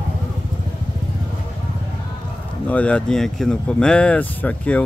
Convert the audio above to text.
Uma olhadinha aqui no comércio, aqui é o